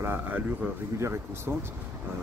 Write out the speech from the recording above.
À allure régulière et constante.